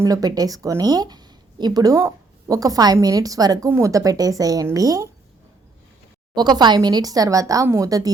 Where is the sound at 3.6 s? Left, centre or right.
Right.